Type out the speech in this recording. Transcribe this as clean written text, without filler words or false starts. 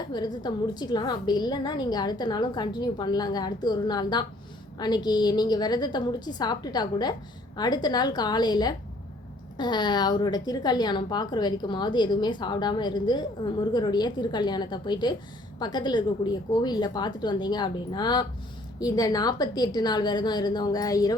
விரதத்தை முடிச்சுக்கலாம். அப்படி இல்லைன்னா நீங்கள் அடுத்த நாளும் கண்டினியூ பண்ணலாங்க. அடுத்து ஒரு நாள் தான். அன்றைக்கி நீங்கள் விரதத்தை முடித்து சாப்பிட்டுட்டா கூட அடுத்த நாள் காலையில் அவரோட திருக்கல்யாணம் பார்க்குற வரைக்குமாவது எதுவுமே சாப்பிடாம இருந்து முருகருடைய திருக்கல்யாணத்தை போயிட்டு பக்கத்தில் இருக்கக்கூடிய கோவிலில் பார்த்துட்டு வந்தீங்க அப்படின்னா இந்த 48 நாள் விரதம் இருந்தவங்க,